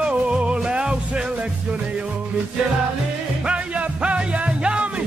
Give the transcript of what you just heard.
Lè ou séléksioné yo. Misié Lali. Paya, paya, yami.